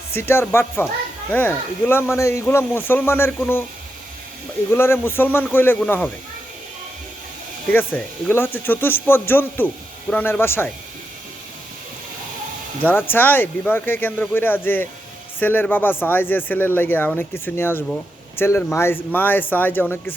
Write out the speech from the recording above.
Seater বাটফার। হ্যাঁ, এগুলা মানে এগুলা মুসলমানের কোনো, এগুলারে মুসলমান কইলে গুনাহ হবে, ঠিক আছে? এগুলো হচ্ছে চতুষ্পদ জন্তু কোরআনের ভাষায়। যারা চায় বিবাহকে কেন্দ্র কইরা যে ছেলের বাবা চায় যে ছেলের লাগে অনেক কিছু নিয়ে আসবো, ছেলের মায়ে চায় যে অনেক কিছু।